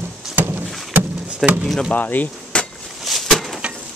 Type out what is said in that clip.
It's the unibody.